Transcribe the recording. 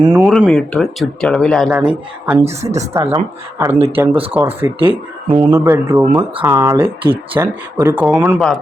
800 metre ചുറ്റളവിലാണ് 5 cent സ്ഥലം, 650 square feet, 3 bedroom, hall, kitchen, ഒരു common.